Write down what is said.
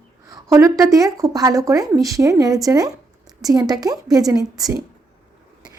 হলুদটা দিয়ে খুব ভালো করে মিশিয়ে নেড়েচেড়ে ঝিঙেটাকে ভেজে নিচ্ছি।